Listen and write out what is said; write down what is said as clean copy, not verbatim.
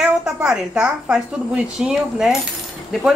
Outro aparelho, tá? Faz tudo bonitinho, né? Depois